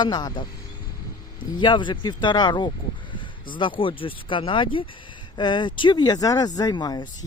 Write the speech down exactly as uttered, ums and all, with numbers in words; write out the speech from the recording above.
Канада. Я вже півтора року знаходжусь в Канаді. Е, Чим я зараз займаюсь?